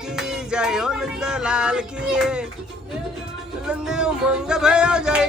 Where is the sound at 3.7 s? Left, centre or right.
Centre.